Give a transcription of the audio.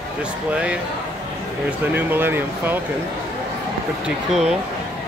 Display. Here's the new Millennium Falcon. Pretty cool.